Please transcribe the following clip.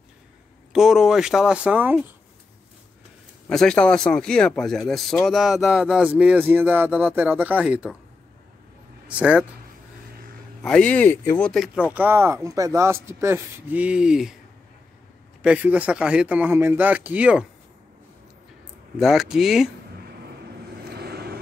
Torou a instalação. Mas a instalação aqui, rapaziada, é só das meiazinhas da lateral da carreta, ó. Certo? Aí eu vou ter que trocar um pedaço de perfil dessa carreta, mais ou menos daqui, ó. Daqui.